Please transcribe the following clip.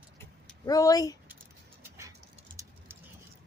Really?